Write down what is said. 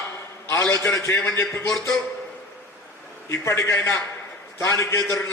ఆలోచన చేయమని చెప్పి కోరుతూ, ఇప్పటికైనా స్థానికేతరుల.